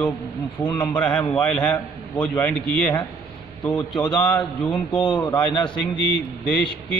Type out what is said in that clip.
जो phone number है, mobile है, वो ज्वाइंट किए हैं। तो 14 जून को राजनाथ सिंह जी देश की।